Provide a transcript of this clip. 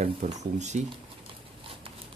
Dan berfungsi.